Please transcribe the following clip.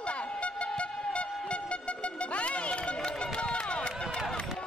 Bem!